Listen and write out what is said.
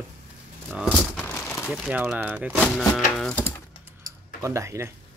Đó. Tiếp theo là cái con đẩy này.